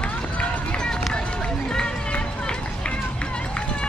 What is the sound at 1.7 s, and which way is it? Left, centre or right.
Run, left.